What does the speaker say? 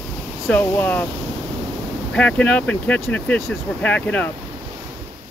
So packing up and catching the fishes, we're packing up.